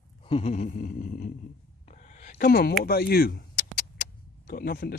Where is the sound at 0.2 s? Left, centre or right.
Left.